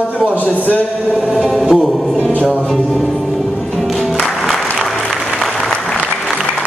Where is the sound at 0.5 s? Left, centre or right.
Left.